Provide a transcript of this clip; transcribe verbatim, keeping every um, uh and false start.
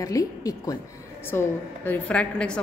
Nearly equal. So the refractive index of